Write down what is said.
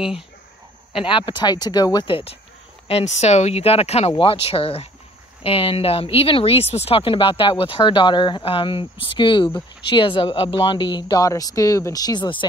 An appetite to go with it. And so you got to kind of watch her. And even Reese was talking about that with her daughter, Scoob. She has a blondie daughter, Scoob, and she's the same.